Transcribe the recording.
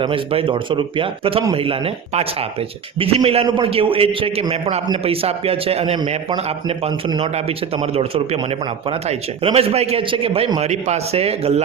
રમેશભાઈ 150 રૂપિયા પ્રથમ મહિલાને પાછા આપે છે. બીજી મહિલાનું પણ કેવું એ જ છે કે મેં પણ આપને પૈસા આપ્યા છે અને મેં પણ આપને 500ની નોટ આપી છે, તમારે 150 રૂપિયા મને પણ આપવાના થાય છે. રમેશભાઈ કહે છે કે ભાઈ, મારી પાસે ગલ્લા